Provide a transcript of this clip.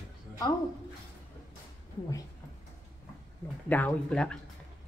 เอ้า โอ้ย ล็อกดาวน์อีกแล้ว